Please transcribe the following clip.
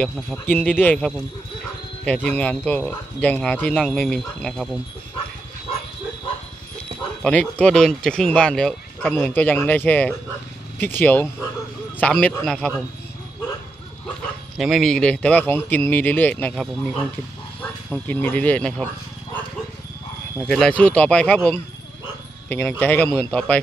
ยวนะครับ กินเรื่อยๆครับผม แต่ทีมงานก็ยังหาที่นั่งไม่มีนะครับผม ตอนนี้ก็เดินจะครึ่งบ้านแล้ว คำหมื่นก็ยังได้แค่พริกเขียว 3 เม็ดนะครับผม ยังไม่มีอีกเลย แต่ว่าของกินมีเรื่อยๆนะครับผม มีของกิน ของกินมีเรื่อยๆนะครับ ไม่เป็นไร สู้ต่อไปครับผม เป็นกำลังใจให้คำหมื่นต่อไป